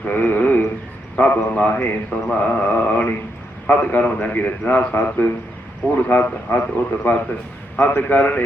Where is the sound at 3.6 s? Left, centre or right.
Left.